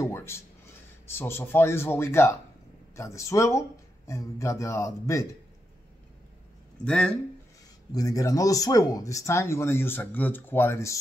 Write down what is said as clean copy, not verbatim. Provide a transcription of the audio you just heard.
Works. So far this is what we got. Got the swivel and we got the bit. Then you're gonna get another swivel. This time you're gonna use a good quality.